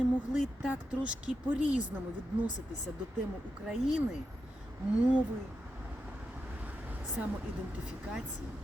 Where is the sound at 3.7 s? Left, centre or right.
Centre.